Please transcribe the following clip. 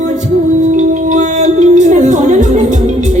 ชวน แม่ขอนะลูกนะ